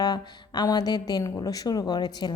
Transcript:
আমাদের দিনগুলো শুরু করেছিলাম।